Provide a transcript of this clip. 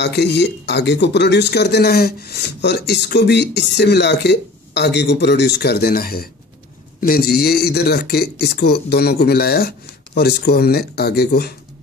के ये आगे को प्रोड्यूस कर देना है और इसको भी इससे मिला के आगे को प्रोड्यूस कर देना है। लें जी, ये इधर रख के इसको दोनों को मिलाया और इसको हमने आगे को।